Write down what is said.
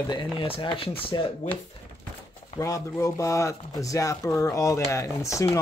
The NES action set with Rob the Robot, the Zapper, all that. And soon